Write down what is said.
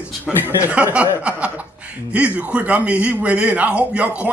He's a quick. I mean, he went in. I hope y'all caught.